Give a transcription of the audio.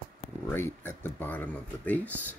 Right at the bottom of the base.